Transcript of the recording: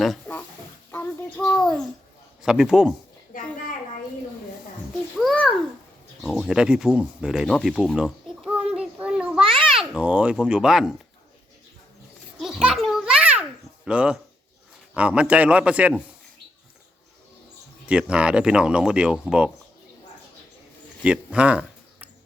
นะ ตามพี่ภูมิ สับพี่ภูมิ อยากได้อะไรลุงเหลือแต่ พี่ภูมิ โอ้อยากได้พี่ภูมิแบบใดเนาะพี่ภูมิเนาะ พี่ภูมิพี่ภูมิอยู่บ้าน โอ้ยผมอยู่บ้าน พี่ก็อยู่บ้าน เหรออ้าวมั่นใจ100% 75ได้อพี่น้องน้องโมเดลบอก75